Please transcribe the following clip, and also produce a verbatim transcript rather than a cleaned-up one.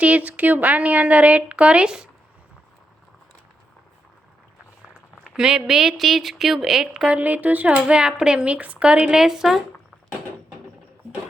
Cheese cube આની અંદર add કરીશ. મેં બે cheese cube add કરી લીધું છે. હવે આપણે મિક્સ કરી લેશું.